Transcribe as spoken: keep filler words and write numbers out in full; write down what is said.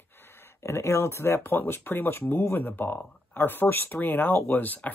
And Allen, to that point, was pretty much moving the ball. Our first three and out was, I